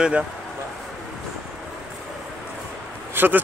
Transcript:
Дня. Що ти?